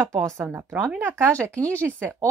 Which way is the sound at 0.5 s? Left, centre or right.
Right.